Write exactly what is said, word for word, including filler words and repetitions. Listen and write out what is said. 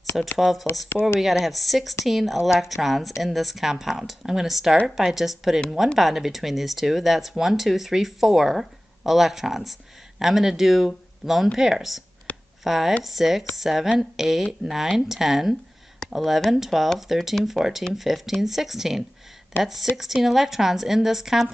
So twelve plus four, we gotta have sixteen electrons in this compound. I'm gonna start by just putting one bond in between these two. That's one, two, three, four electrons. Now I'm gonna do lone pairs. five, six, seven, eight, nine, ten, eleven, twelve, thirteen, fourteen, fifteen, sixteen. That's sixteen electrons in this compound.